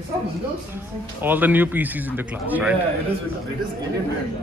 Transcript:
All the new PCs in the class, right? Yeah, it is alien.